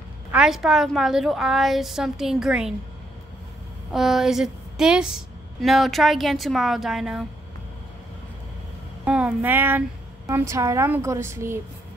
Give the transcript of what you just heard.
I spy with my little eyes something green. Is it this? No, try again tomorrow, Dino. Oh man, I'm tired. I'm gonna go to sleep.